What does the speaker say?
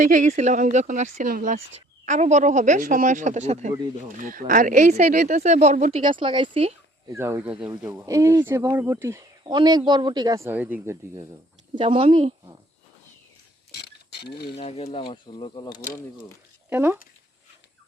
দেখে গেছিলাম আমি যখন আসছিলাম লাস্ট। আরো বড় হবে সময়ের সাথে সাথে। আর এই সাইড হইতেছে বরবটি গাছ লাগাইছি। এই যে বরবটি, অনেক বরবটি গাছ। যাবো আমি? তুমি না গেলে আমার 16 কলা পুরো নিব। কেন?